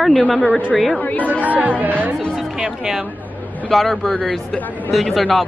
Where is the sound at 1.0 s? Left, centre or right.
Left.